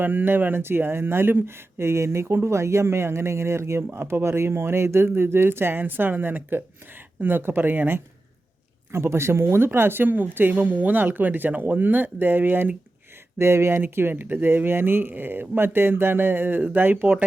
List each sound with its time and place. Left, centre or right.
0.0 s speech: right
8.9 s speech: right
13.4 s speech: right